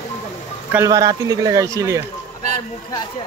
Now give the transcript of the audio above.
कल बाराती निकलेगा इसीलिए।